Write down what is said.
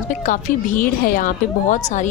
पे काफ़ी भीड़ है यहाँ पे बहुत सारी।